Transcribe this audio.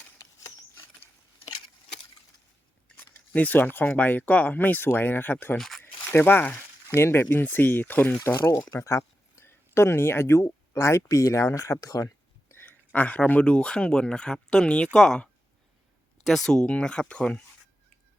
ในส่วนของใบก็ไม่สวยนะครับทุกคนแต่ว่าเน้นแบบอินทรีย์ทนต่อโรคนะครับ ต้นนี้อายุหลายปีแล้วนะครับทุกคน อ่ะเรามาดูข้างบนนะครับ ต้นนี้ก็ จะสูงนะครับทุกคน